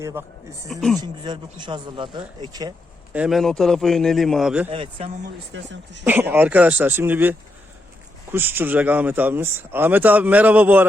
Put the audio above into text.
Bak sizin için güzel bir kuş hazırladı Eke. Hemen o tarafa yöneleyim abi. Evet, sen onu istersen kuşu şey yap. Arkadaşlar şimdi bir kuş uçuracak Ahmet abimiz. Ahmet abi merhaba bu arada.